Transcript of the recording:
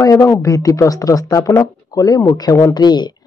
ଏବଂ ଭିତ୍ତିପ୍ରସ୍ତର ସ୍ଥାପନ କଲେ ମୁଖ୍ୟମନ୍ତ୍ରୀ।